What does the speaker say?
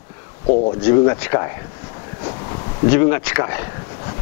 こう自分が近い、自分が近い。